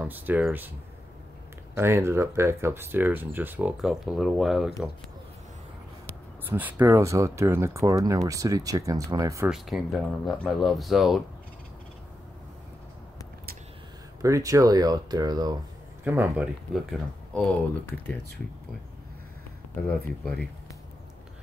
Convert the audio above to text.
Downstairs. I ended up back upstairs and just woke up a little while ago. Some sparrows out there in the corn. There were city chickens when I first came down and let my loves out. Pretty chilly out there, though. Come on, buddy. Look at him. Oh, look at that sweet boy. I love you, buddy.